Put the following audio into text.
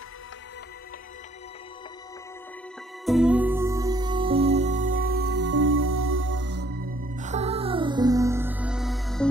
(no speech)